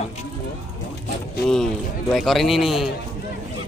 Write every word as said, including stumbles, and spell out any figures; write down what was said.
Nih, dua ekor ini nih.